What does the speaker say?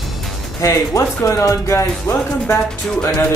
Hey, what's going on guys? Welcome back to another